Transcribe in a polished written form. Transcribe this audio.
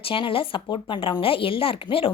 சேனலை சப்போர்ட் பண்ணுறவங்க எல்லாருக்குமே ரொம்ப.